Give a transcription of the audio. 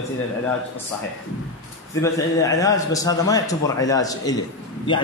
إلى العلاج الصحيح. ثبت إلى علاج، بس هذا ما يعتبر علاج إله. يعني.